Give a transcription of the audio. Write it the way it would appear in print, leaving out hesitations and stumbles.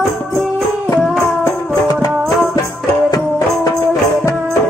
Rabbi.